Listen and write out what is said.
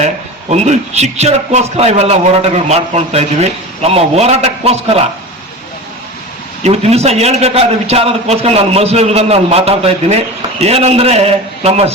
ಒಂದು ಶಿಕ್ಷಣಕ್ಕೋಸ್ಕರ ಇವೆಲ್ಲ ಹೋರಾಟಗಳು ಮಾಡ್ಕೊಳ್ತಾ ಇದ್ದೀವಿ. ನಮ್ಮ ಹೋರಾಟಕ್ಕೋಸ್ಕರ ಇವತ್ತಿನ ದಿವಸ ಹೇಳ್ಬೇಕಾದ ವಿಚಾರದಕ್ಕೋಸ್ಕರ ನಾನು ಮನಸ್ಸಲ್ಲಿರುವುದನ್ನು ನಾನು ಮಾತಾಡ್ತಾ ಇದ್ದೀನಿ. ಏನಂದ್ರೆ ನಮ್ಮ.